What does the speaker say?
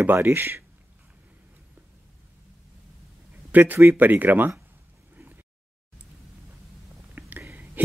बारिश, पृथ्वी परिक्रमा।